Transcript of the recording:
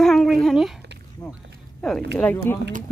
Hungry, honey? No. Oh, you like